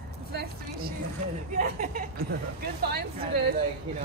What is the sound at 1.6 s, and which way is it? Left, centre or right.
Speech, right.